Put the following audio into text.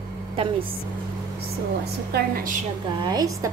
Tamis. So, asukar na siya, guys.